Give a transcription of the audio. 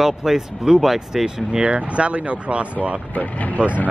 Well-placed Bluebike station here. Sadly, no crosswalk, but close enough.